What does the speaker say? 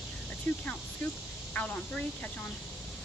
A 2-count scoop, out on 3, catch on.